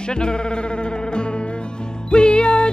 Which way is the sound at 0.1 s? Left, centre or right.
Left.